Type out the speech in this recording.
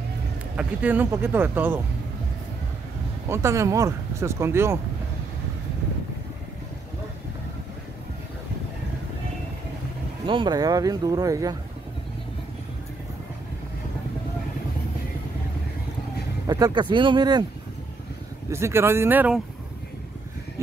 Aquí tienen un poquito de todo. ¿Dónde está mi amor? Se escondió. No, hombre, ya va bien duro ella. Ahí está el casino, miren. Dicen que no hay dinero.